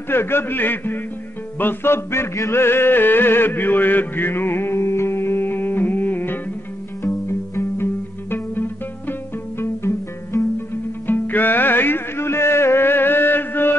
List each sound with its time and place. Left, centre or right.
0.1 s a man's voice: left
1.6 s music: left
7.0 s music: left
9.6 s music: left
11.1 s music: left